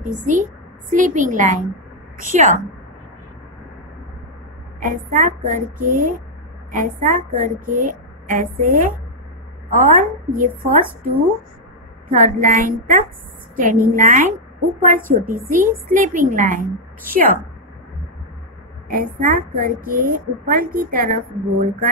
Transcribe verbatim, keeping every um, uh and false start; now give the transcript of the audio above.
सी sleeping line. क्ष। ऐसा करके ऐसा करके ऐसे, और ये first to third line तक स्टैंडिंग लाइन, ऊपर छोटी सी स्लीपिंग लाइन। क्ष। ऐसा करके ऊपर की तरफ गोल कर।